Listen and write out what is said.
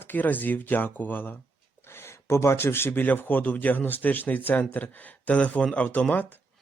Разів дякувала. Побачивши біля входу в діагностичний центр телефон-автомат,